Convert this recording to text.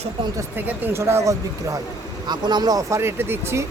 150 থেকে 300 টাকা গজ বিক্রি হয়। এখন আমরা অফার রেটে দিচ্ছি।